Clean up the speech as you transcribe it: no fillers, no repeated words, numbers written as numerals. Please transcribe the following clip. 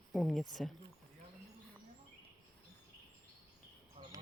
Умницы.